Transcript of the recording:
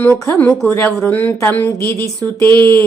ముఖముకురవృంతం గిరిసుతే.